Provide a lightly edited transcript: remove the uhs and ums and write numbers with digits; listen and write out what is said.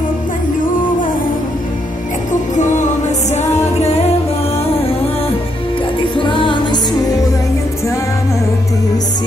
Ljubav, neko ko me zagreva, kad i hladno svuda je tama, ti si.